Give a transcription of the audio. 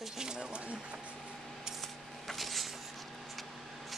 There's another one.